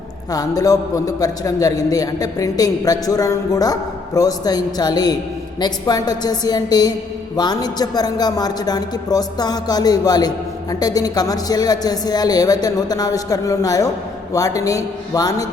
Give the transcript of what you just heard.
అందులో పొందుపరచడం జరిగింది. అంటే ప్రింటింగ్, ప్రచురణను కూడా ప్రోత్సహించాలి. నెక్స్ట్ పాయింట్ వచ్చేసి ఏంటి? వాణిజ్యపరంగా మార్చడానికి ప్రోత్సాహకాలు ఇవ్వాలి. అంటే దీన్ని కమర్షియల్గా చేసేయాలి. ఏవైతే నూతన ఆవిష్కరణలు ఉన్నాయో వాటిని వాణిజ్య